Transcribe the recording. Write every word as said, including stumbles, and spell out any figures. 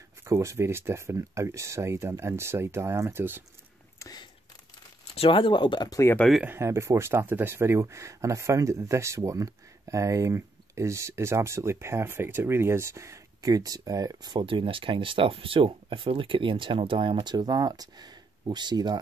Of course, various different outside and inside diameters. So I had a little bit of play about uh, before I started this video, and I found that this one um, is, is absolutely perfect. It really is good uh, for doing this kind of stuff. So if we look at the internal diameter of that, we'll see that.